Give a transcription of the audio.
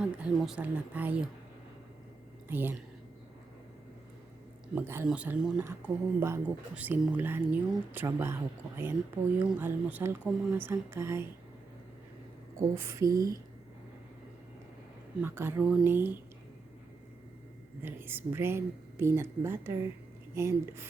Mag-almusal na tayo. Ayan. Mag-almusal muna ako bago ko simulan yung trabaho ko. Ayan po yung almusal ko, mga sangkay. Coffee, macaroni, there is bread, peanut butter, and